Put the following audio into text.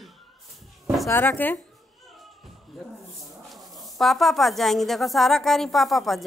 सारा के पापा पास जाएंगी। देखो सारा कह रही पापा पास।